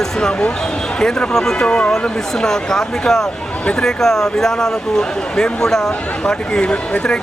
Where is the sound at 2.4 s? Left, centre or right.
Centre.